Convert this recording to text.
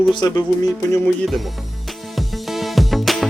В себе в умі і по ньому їдемо.